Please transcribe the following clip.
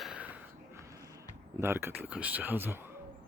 Darka tylko jeszcze chodzą.